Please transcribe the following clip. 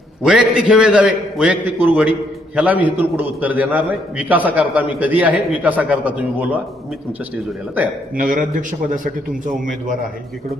वैयक्तिक हेवे जावे, वैयक्तिक कुरघोडी, ह्याला मी इथून पुढे उत्तर देणार नाही. विकासाकरता मी कधी आहे, विकासाकरता तुम्ही बोलवा, मी तुमच्या स्टेजवर यायला तयार आहे. नगराध्यक्ष पदासाठी तुमचा उमेदवार आहे, एकीकडे.